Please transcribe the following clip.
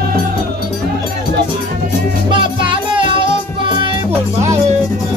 Ma pale a o kwen pou l mare mwen.